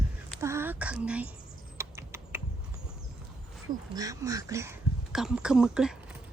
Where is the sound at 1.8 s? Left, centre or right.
Centre.